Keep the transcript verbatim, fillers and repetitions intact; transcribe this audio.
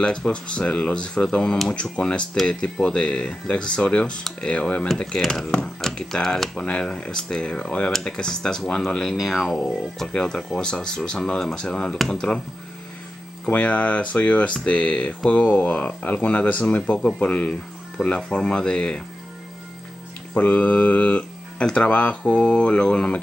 La Xbox, pues, los disfruta uno mucho con este tipo de, de accesorios. Eh, obviamente que al, al quitar y poner, este, obviamente que si estás jugando en línea o cualquier otra cosa, usando demasiado el control. Como ya soy yo, este, juego algunas veces muy poco por el, por la forma de, por el, el trabajo, luego no me